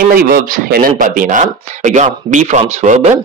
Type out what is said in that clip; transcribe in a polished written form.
Primary verbs என்னன்னு பார்த்தீங்கன்னா, ஓகேவா, B forms verb.